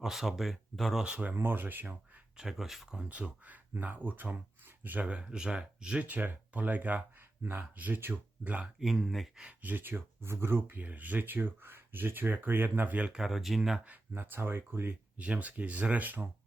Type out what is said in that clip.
Osoby dorosłe może się czegoś w końcu nauczą, że życie polega na życiu dla innych, życiu w grupie, życiu jako jedna wielka rodzina na całej kuli ziemskiej. Zresztą.